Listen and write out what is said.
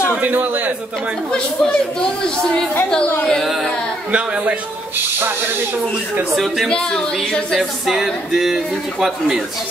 Continua a ler. Também. Pois foi, Douglas servir Fortaleza. Não, é leste. Vá, agora deixa uma música. Seu tempo de servir deve ser de 24 meses.